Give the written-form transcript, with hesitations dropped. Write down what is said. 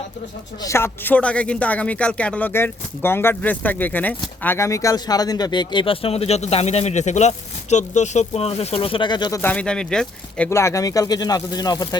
700 টাকা কিন্তু আগামীকাল ক্যাটালগের গঙ্গার ড্রেস থাকবে এখানে। আগামীকাল সারাদিন ব্যাপী এই পাঁচটার মধ্যে যত দামি দামি ড্রেস, এগুলো 1400, 1500, 1600 টাকা যত দামি দামি ড্রেস, এগুলো আগামীকালকের জন্য আপনাদের জন্য অফার থাকবে।